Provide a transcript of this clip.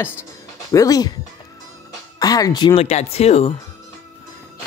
Really? I had a dream like that too.